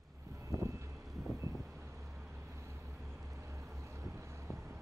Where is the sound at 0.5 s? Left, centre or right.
Right.